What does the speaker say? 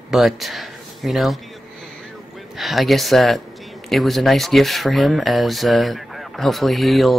But, you know, I guess that it was a nice gift for him, as hopefully he'll